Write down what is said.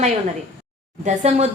ఉన్నది. దశముద్ర.